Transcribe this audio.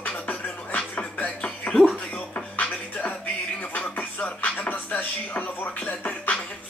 Öppna dörren och en fyller baggy. Vi detta jobb med lite Abby, ringer våra guzzar. Hämtar stash i alla våra kläder, de är helt.